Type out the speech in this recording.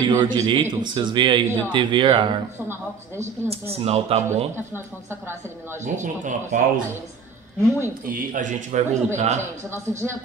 Direito, vocês veem aí DTV ar. Sinal tá bom. Vou colocar uma pausa e a gente vai voltar. Bem, gente, o nosso dia.